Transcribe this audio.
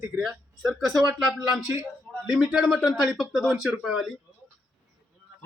प्रतिक्रिया. सर, कसं वाटलं आपल्याला आमची लिमिटेड मटन थाळी फक्त 200 रुपयावाली?